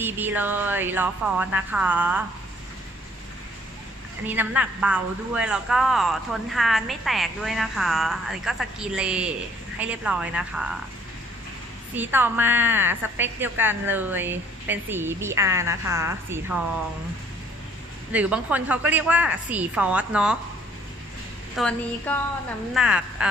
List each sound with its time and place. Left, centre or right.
0.0 s speech: centre
4.3 s speech: centre
11.9 s a woman's voice: centre
18.1 s speech: centre
21.5 s speech: centre